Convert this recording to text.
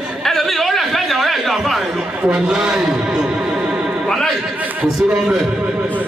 Ẹlòmíì ó rẹ̀ fẹ́ jẹ́ ọ̀rẹ́ ìjọ àfáà rẹ̀ lọ. Wàláì. Wàláì. Kò sí rọ́ńbẹ̀.